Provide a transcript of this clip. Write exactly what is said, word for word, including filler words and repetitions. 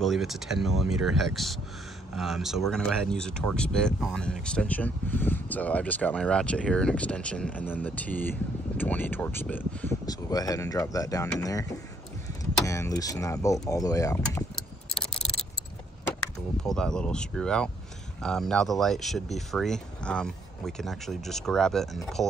Believe it's a ten millimeter hex. Um, so we're gonna go ahead and use a Torx bit on an extension. So I've just got my ratchet here, an extension, and then the T twenty Torx bit. So we'll go ahead and drop that down in there and loosen that bolt all the way out. We'll pull that little screw out. Um, now the light should be free. Um, we can actually just grab it and pull